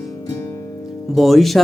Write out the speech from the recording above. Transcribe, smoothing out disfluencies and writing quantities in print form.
Boishakh.